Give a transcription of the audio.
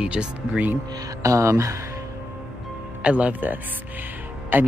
Just green. I love this.